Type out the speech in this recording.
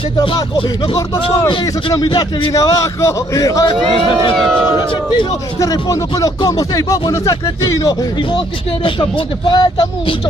De trabajo, lo corto todo y eso que no miraste bien abajo. A ver si no te tiro, te respondo con los combos, ey bobo, no seas cretino. Y vos si querés, a vos te falta mucho.